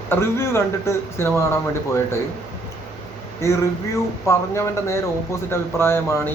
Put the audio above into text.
Review കണ്ടിട്ട് cinema കാണാൻ വേണ്ടി പോയിട്ട് ഈ റിവ്യൂ പറഞ്ഞവന്റെ നേരെ ഓപ്പോസിറ്റ് അഭിപ്രായമാണ്.